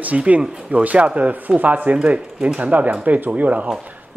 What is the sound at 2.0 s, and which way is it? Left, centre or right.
A man's voice, centre.